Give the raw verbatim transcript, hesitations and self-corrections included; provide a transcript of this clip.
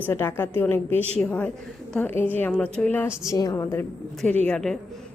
ডাকাতি অনেক বেশি হয়। তো এই যে আমরা চলে আসছি আমাদের ফেরিঘাটে।